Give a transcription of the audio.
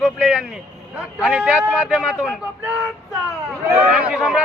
गोपले यांनी आणि त्याच माध्यमातून क्रांती सम्राट.